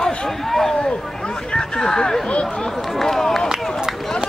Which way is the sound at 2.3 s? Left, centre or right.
Left.